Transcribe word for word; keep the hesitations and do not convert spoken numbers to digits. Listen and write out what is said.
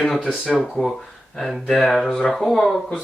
Кинути ссылку, е, де розраховував.